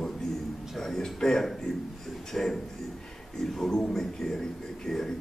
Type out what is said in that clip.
Di vari esperti, c'è il volume che